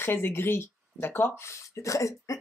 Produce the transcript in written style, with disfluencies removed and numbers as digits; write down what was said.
Très aigri, d'accord? Très.